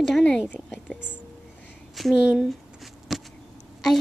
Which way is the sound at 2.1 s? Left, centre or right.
Centre.